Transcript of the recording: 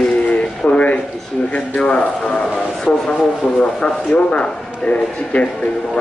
古谷駅周辺では捜査本部が立つような事件というのが。